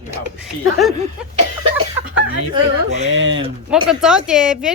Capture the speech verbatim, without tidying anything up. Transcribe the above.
Một con chó chè.